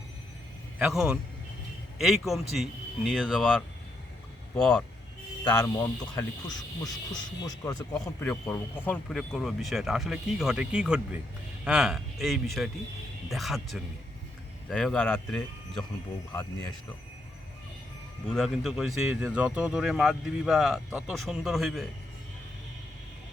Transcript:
এখন এই কমচি নিয়ে যাওয়ার পর তার মন তো খালি খুশমুশ খুশমুশ করছে, কখন প্রয়োগ করব, কখন প্রয়োগ করব, বিষয়টা আসলে কি ঘটে কি ঘটবে, হ্যাঁ এই বিষয়টি দেখার জন্যে। যাই হোক, আর রাত্রে যখন বউ ভাত নিয়ে আসলো, বুড়া কিন্তু কইছে যে যত দূরে মাছ দিবি বা তত সুন্দর হইবে।